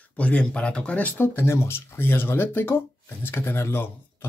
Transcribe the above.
Pues bien, para tocar esto tenemos riesgo eléctrico, tenéis que tenerlo.